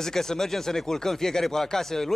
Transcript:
Zic că să mergem să ne culcăm fiecare pe la casele lui.